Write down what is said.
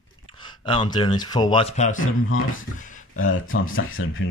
I'm doing this 4 whites power 7 halves, times exactly same thing.